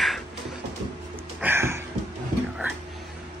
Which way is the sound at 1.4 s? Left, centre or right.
Centre.